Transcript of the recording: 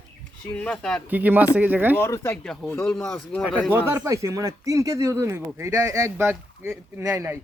শিং মাছ আর কি কি মাছ এই জায়গায়? বড় চারটা হোল। শোল মাছ, একটা গজার পাইছে, মানে 3 কেজি ওজন হইব, এটা এক ভাগ নেয় নাই।